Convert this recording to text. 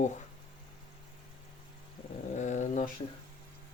Наших.